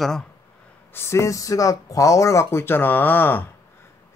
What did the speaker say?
Since가 과거를 갖고 있잖아.